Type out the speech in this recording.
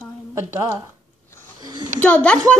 Duh. Duh, that's why.